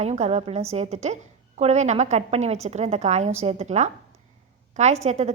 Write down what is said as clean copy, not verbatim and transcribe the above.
கருவேப்பிலையும் சேர்த்துட்டு கூடவே நம்ம கட் பண்ணி வச்சுக்கிற இந்த காயும் சேர்த்துக்கலாம். காய் சேர்த்ததுக்கு.